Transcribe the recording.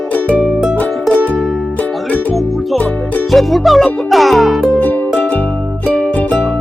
아들 또 불타올랐다. 저 불타올랐다.